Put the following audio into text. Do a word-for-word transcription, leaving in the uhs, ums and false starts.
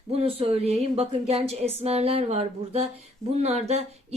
Bunu söyleyeyim. Bakın genç esmerler var burada. Bunlar da